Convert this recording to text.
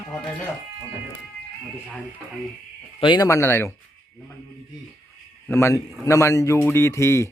ถอดได้แล้วถอดได้แล้วมอเตอร์ไซค์ทางนี้ ตัวนี้น้ำมันอะไรลุง น้ำมัน UDT น้ำมัน UDT.